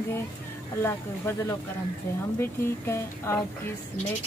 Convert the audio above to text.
अल्लाह के फजल करम से हम भी ठीक हैं। आज की इस नेक।